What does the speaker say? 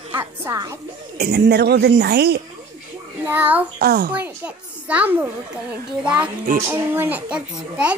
Outside. In the middle of the night? No. Oh. When it gets summer, we're going to do that. And when it gets